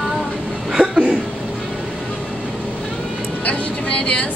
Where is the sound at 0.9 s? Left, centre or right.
Right.